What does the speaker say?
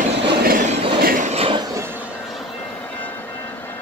(no speech)